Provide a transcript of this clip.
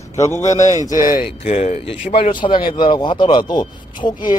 결국에는 이제 그 휘발유 차량이라고 하더라도 초기에